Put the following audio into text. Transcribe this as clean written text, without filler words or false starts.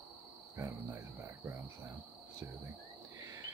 Kind of a nice background sound, soothing.